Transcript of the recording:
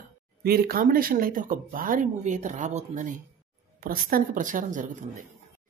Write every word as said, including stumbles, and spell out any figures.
వీరి కాంబినేషన్లో అయితే ఒక భారీ మూవీ అయితే రాబోతుందని ప్రస్తుతానికి ప్రచారం జరుగుతుంది.